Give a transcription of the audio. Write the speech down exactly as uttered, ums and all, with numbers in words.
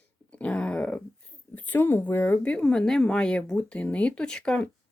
В цьому виробі у мене має бути ниточка.